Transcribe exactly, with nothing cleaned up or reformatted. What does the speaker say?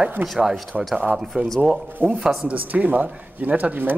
Nicht reicht heute Abend für ein so umfassendes Thema. Je netter die Menschen